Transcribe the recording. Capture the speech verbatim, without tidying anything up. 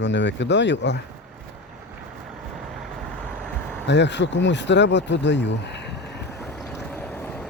Не викидаю, а, а якщо комусь треба, то даю.